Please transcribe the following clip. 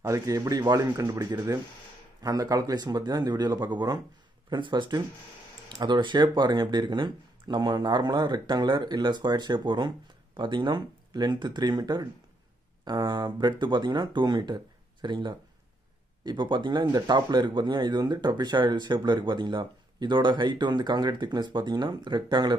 அதுக்கு எப்படி வால்யூம் கண்டுபிடிக்கிறது, அந்த கால்குலேஷன் பற்றி தான் இந்த வீடியோவில் பார்க்க போகிறோம். ஃப்ரெண்ட்ஸ், ஃபஸ்ட்டு அதோட ஷேப் பாருங்கள் எப்படி இருக்குன்னு. நம்ம நார்மலாக ரெக்டாங்குலர் இல்லை ஸ்கொயர் ஷேப் வரும். பார்த்தீங்கன்னா length 3 metre, breadth பார்த்தீங்கன்னா 2 மீட்டர், சரிங்களா? இப்போ பார்த்தீங்கன்னா இந்த டாப்பில் இருக்குது பார்த்தீங்கன்னா இது வந்து ட்ரபிஷாயில் ஷேப்பில் இருக்குது பார்த்தீங்களா? இதோட ஹைட்டு வந்து காங்கிரீட் திக்னஸ் பார்த்தீங்கன்னா ரெக்டாங்குலர்.